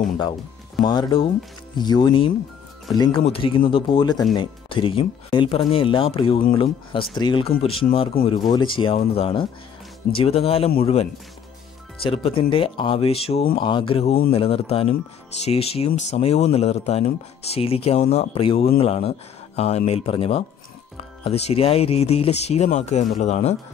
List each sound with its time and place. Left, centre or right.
0.8 s speech: centre